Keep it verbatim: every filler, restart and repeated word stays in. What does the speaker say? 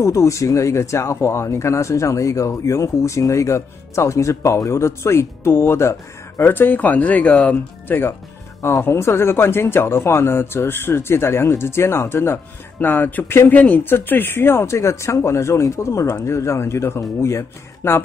速度型的一个家伙啊，你看他身上的一个圆弧形的一个造型是保留的最多的，而这一款的这个这个啊红色的这个冠尖角的话呢，则是介在两者之间啊，真的，那就偏偏你这最需要这个枪管的时候，你做这么软，就让人觉得很无言。那。